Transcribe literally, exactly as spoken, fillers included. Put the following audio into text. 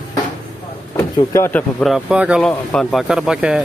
Juga ada beberapa kalau bahan bakar pakai.